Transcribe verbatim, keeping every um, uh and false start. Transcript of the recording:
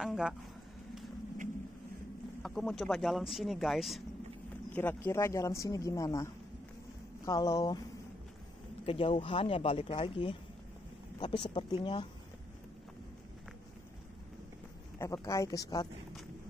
Enggak. Aku mau coba jalan sini, guys. Kira-kira jalan sini gimana? Kalau kejauhan ya balik lagi. Tapi sepertinya even kijken, schat.